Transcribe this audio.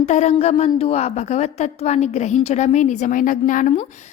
అంతరంగమందు ఆ భగవత్తత్వాన్ని గ్రహించడమే నిజమైన జ్ఞానము.